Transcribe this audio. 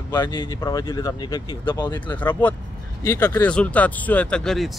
Они не проводили там никаких дополнительных работ. И как результат все это горит.